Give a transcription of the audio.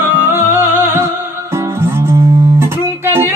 Nunca diré.